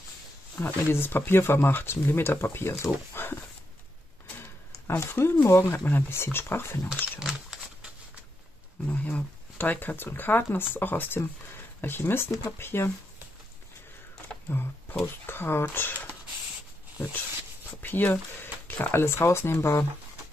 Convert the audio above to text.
Und hat mir dieses Papier vermacht, Millimeterpapier, so. Am frühen Morgen hat man ein bisschen Sprachfindungsstörung. Genau, hier Die-Cuts und Karten, das ist auch aus dem Alchemistenpapier. Ja, Postcard mit Papier. Klar, alles rausnehmbar.